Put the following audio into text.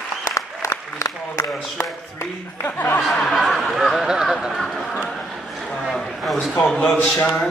It was called Shrek 3. It was called Love Shine.